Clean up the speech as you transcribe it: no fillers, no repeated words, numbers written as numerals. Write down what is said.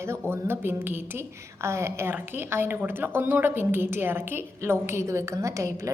ഒന്ന് പിൻ കയറ്റി ഇറക്കി, അതിന്റെ കൂട്ടത്തിൽ ഒന്നുകൂടെ പിൻ കയറ്റി ഇറക്കി ലോക്ക് ചെയ്ത് വെക്കുന്ന ടൈപ്പിൽ.